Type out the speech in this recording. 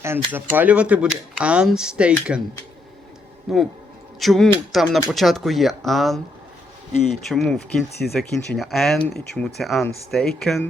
And запалювати буде unstaken. Ну, чому там на початку є un, і чому в кінці закінчення n, і чому це unstaken?